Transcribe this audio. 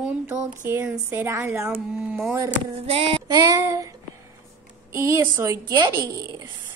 Pregunto quién será el amor de... Y soy Sheriff.